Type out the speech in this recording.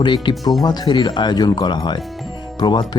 একটি প্রভাত ফেরির আয়োজন করা হয়। প্রভাত।